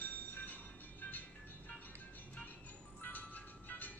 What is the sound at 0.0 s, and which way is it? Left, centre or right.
Train, left.